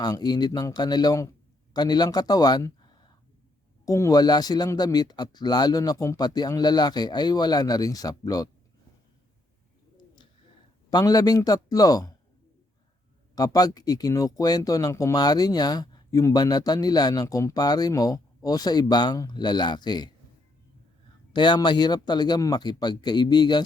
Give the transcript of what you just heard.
Ang init ng kanilang katawan kung wala silang damit at lalo na kung pati ang lalaki ay wala na ring saplot. Panglabing tatlo, kapag ikinukwento ng kumare niya yung banatan nila ng kumpare mo o sa ibang lalaki. Kaya mahirap talaga makipagkaibigan.